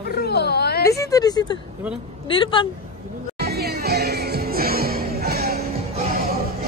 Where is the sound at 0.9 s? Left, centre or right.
Centre.